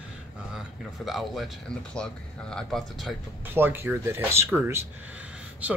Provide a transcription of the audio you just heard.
You know, for the outlet and the plug. I bought the type of plug here that has screws. So